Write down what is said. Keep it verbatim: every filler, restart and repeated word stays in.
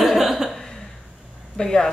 But yeah.